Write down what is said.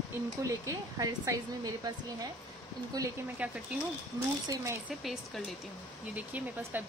इनको लेके हर साइज़ में मेरे पास ये है, इनको लेके मैं क्या करती हूँ, ग्लू से मैं इसे पेस्ट कर लेती हूँ। ये देखिए मेरे पास।